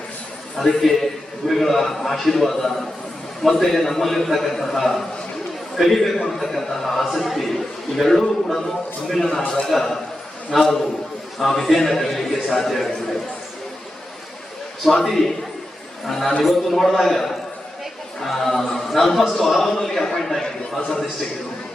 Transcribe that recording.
ಅದಕ್ಕೆ ಗುರುಗಳ ಆಶೀರ್ವಾದ ಮತ್ತೆ ನಮ್ಮಲ್ಲಿರ್ತಕ್ಕಂತಹ ಕಲಿಬೇಕು ಅಂತಕ್ಕಂತಹ ಆಸಕ್ತಿ, ಇವೆರಡೂ ಕೂಡ ಸಮ್ಮಿಲನ ಆದಾಗ ನಾವು ಆ ವಿದ್ಯೆಯನ್ನು ಕಲೀಲಿಕ್ಕೆ ಸಾಧ್ಯ ಆಗ್ತದೆ. ಸ್ವಾತಿ, ನಾನು ಇವತ್ತು ನೋಡಿದಾಗ, ನಾನು ಫಸ್ಟ್ ಆಲೂರಲ್ಲಿ ಅಪಾಯಿಂಟ್ ಆಗಿದ್ದು, ಹಾಸನ ಡಿಸ್ಟ್ರಿಕ್ಟ್.